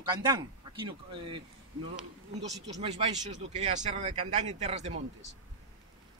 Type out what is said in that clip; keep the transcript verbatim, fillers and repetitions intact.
Candán, aquí no, eh, no, un dos sitios máis baixos do que é a Serra de Candán en Terras de Montes.